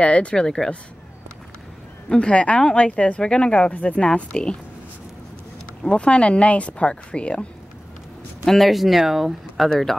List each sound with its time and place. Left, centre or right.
0.0 s speech: left
2.0 s speech: centre
4.1 s speech: centre
5.9 s speech: centre
8.5 s speech: centre
9.7 s speech: centre